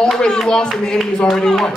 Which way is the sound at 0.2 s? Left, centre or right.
Centre.